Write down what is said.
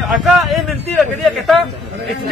Acá es mentira que diga que está.